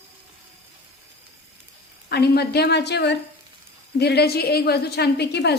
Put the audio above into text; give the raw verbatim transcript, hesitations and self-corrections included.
आणि मध्यम आचेवर धिरड्याची एक बाजू छानपैकी भाजून.